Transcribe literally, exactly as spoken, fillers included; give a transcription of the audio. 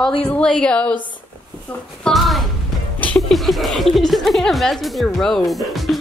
All these Legos. So fine. You just made a mess with your robe.